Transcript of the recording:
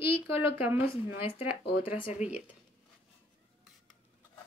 Y colocamos nuestra otra servilleta.